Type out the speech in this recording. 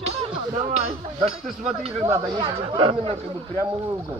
Давай. Так ты смотри, как надо, они же именно как бы прямой угол.